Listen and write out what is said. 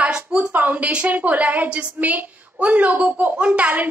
Rajput foundation खोला है, जिसमें उन लोगों को, उन टैलेंट।